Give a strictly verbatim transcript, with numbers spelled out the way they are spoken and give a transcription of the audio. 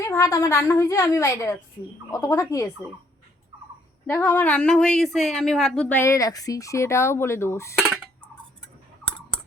আমি ভাত আমার রান্না হয়েছে, আমি বাইরে রাখছি, অত কথা কি আছে? দেখো আমার রান্না হয়ে গেছে, আমি ভাত ভুত বাইরে রাখছি, সেটাও বলে দোষ।